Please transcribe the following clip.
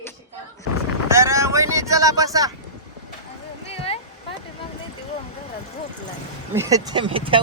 तर वहिनी, चला बसा. मी होय पाठीमागं येते, ओम घरात झोपलाय. मी त्या.